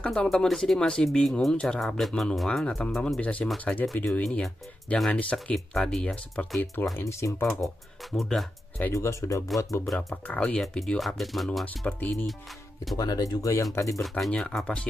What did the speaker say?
Kan teman-teman di sini masih bingung cara update manual. Nah, teman-teman bisa simak saja video ini ya. Jangan di skip tadi ya, seperti itulah. Ini simple kok, mudah. Saya juga sudah buat beberapa kali ya video update manual seperti ini. Itu kan ada juga yang tadi bertanya apa sih